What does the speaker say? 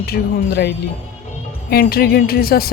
Entry होऊन राहिली. Entry गिंट्रीचा.